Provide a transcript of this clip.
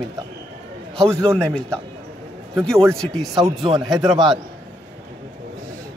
मिलता, house loan नहीं मिलता, क्योंकि old city, south zone, Hyderabad.